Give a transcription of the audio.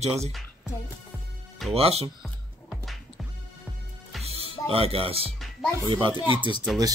Josie? Okay. Go wash them. All right, guys. We're about to eat this delicious.